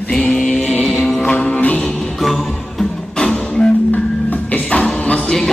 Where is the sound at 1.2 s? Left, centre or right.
Left.